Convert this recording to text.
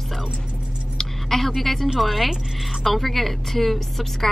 So I hope you guys enjoy. Don't forget to subscribe.